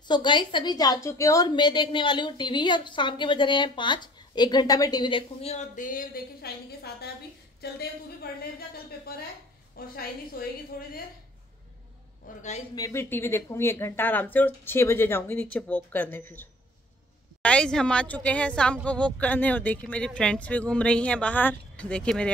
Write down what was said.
So guys सभी जा चुके हैं और मैं देखने वाली हूँ टीवी। और शाम के बज रहे हैं 5, 1 घंटा मैं टीवी देखूंगी। और देव देखिए शाइनी के साथ है अभी। चल देव तू भी पढ़ ले जा, कल पेपर है। और शाइनी सोएगी थोड़ी देर। और गाइस मैं भी टीवी देखूंगी 1 घंटा आराम से, और 6 बजे जाऊंगी नीचे वॉक करने। फिर गाइस हम आ चुके हैं शाम को वॉक करने, और देखिए मेरी फ्रेंड्स भी घूम रही हैं बाहर। देखिए मेरे।